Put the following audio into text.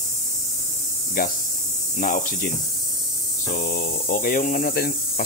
Gas na oxygen. So, okay yung ano natin.